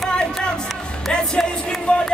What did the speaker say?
Five jumps. Let's hear you scream for.